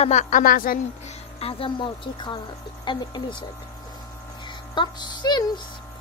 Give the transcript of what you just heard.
Amazon as a multicolor episode. But since